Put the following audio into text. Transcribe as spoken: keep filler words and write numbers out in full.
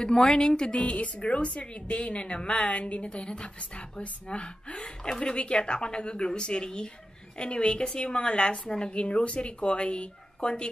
Good morning! Today is grocery day na naman. Hindi na tayo natapos-tapos na. Every week yata ako nag-grocery. Anyway, kasi yung mga last na nag-grocery ko ay konti.